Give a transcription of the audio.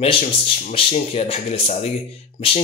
Meesha mashiinka ayaa dhexgelaysa adiga. Mashiinka.